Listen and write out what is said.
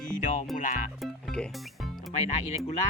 กีดอมูลา โอเค ต่อไป Dark Irregular